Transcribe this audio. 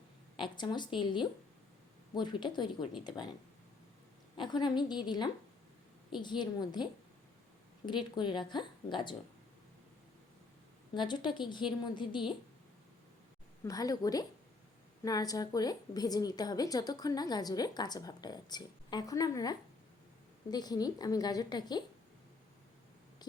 এক চামচ তেল দিয়েও বরফিটা তৈরি করে নিতে পারেন। এখন আমি দিয়ে দিলাম এই ঘিয়ের মধ্যে গ্রেট করে রাখা গাজর। গাজরটাকে ঘিয়ের মধ্যে দিয়ে ভালো করে নাড়াচাড়া করে ভেজে নিতে হবে যতক্ষণ না গাজরের কাঁচা ভাবটা যাচ্ছে। এখন আপনারা দেখে নিন আমি গাজরটাকে।